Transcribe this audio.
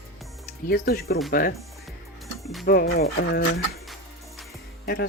Jest dość gruby, bo raz,